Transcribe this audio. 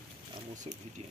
I'm also videoing.